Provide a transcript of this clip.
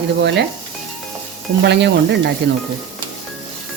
ഇതുപോലെ കുമ്പളങ്ങ കൊണ്ട് ഉണ്ടാക്കി നോക്കൂ.